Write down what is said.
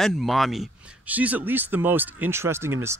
And Mommy. She's at least the most interesting and